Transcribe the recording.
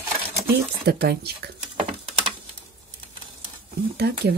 И в стаканчик. Вот так я.